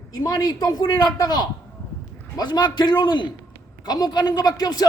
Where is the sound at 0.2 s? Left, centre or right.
Left.